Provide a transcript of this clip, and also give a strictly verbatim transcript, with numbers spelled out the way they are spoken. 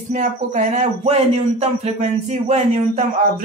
इसमें आपको कहना है वह न्यूनतम फ्रीक्वेंसी, वह न्यूनतम आवृत्ति।